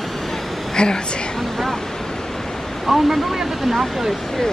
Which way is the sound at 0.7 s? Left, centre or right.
Centre.